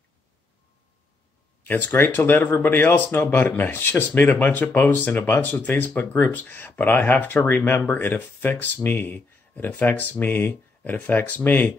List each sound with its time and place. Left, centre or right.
1.6 s speech: left